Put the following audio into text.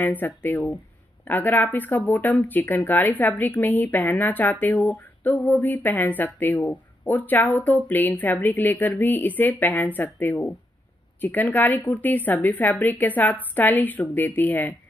सकते हो। अगर आप इसका बॉटम चिकनकारी फैब्रिक में ही पहनना चाहते हो तो वो भी पहन सकते हो और चाहो तो प्लेन फैब्रिक लेकर भी इसे पहन सकते हो। चिकनकारी कुर्ती सभी फैब्रिक के साथ स्टाइलिश लुक देती है।